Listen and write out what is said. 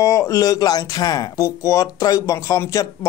លើកឡើងថា ពួកគាត់ត្រូវបង្ខំចិត្ត។